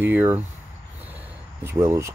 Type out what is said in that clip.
Here, as well as